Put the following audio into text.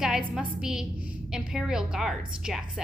Guys must be Imperial Guards, Jack said.